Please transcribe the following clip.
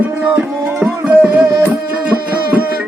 মূলে।